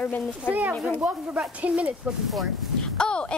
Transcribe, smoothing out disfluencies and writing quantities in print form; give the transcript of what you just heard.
So yeah, we've been walking for about 10 minutes looking for it. Oh,